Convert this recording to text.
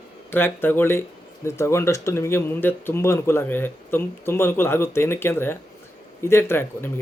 Track ತಗೊಳ್ಳಿ. ನೀವು ತಗೊಂಡಷ್ಟು ನಿಮಗೆ ಮುಂದೆ ತುಂಬ ಅನುಕೂಲ ಆಗುತ್ತೆ, ತುಂಬ ಅನುಕೂಲ ಆಗುತ್ತೆ. ಏನಕ್ಕೆ ಅಂದರೆ ಇದೇ ಟ್ರ್ಯಾಕು ನಿಮಗೆ.